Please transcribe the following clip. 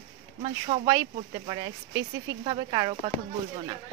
মানে সবাই পড়তে পারে, স্পেসিফিকভাবে কারো কথা বলবো না।